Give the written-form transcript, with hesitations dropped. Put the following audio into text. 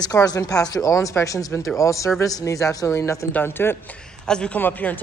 This car has been passed through all inspections, been through all service, and needs absolutely nothing done to it. As we come up here and